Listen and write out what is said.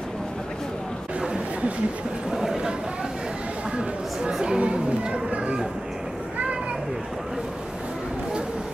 じゃないよね。誰かな。